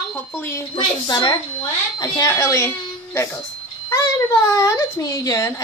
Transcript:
Hopefully this is better. I can't really. There it goes. Hi everyone, it's me again.